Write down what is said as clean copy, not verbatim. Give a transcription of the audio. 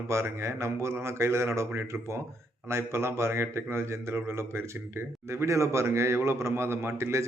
பாருங்கள், நம்ம ஊர்லலாம் கையில் தான் நடவு பண்ணிட்டு இருப்போம். ஆனால் இப்போல்லாம் பாருங்கள் டெக்னாலஜி எந்த அளவு டெவலப் ஆயிருச்சுன்ட்டு. இந்த வீடியோவில் பாருங்கள் எவ்வளோ பிரமாதமாக டில்லேஜ்.